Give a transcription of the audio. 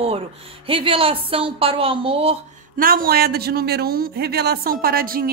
Ouro. Revelação para o amor na moeda de número 1, revelação para dinheiro.